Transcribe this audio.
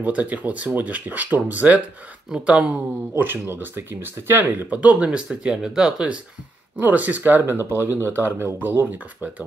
Вот этих вот сегодняшних Шторм Z, ну там очень много с такими статьями или подобными статьями, да, то есть, ну, российская армия наполовину это армия уголовников, поэтому.